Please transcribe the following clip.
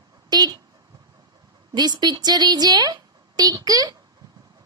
Tick. This picture is a tick.